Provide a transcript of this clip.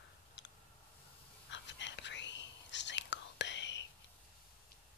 Of every single day.